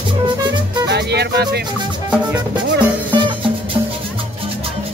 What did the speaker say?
La hierba de mi amor.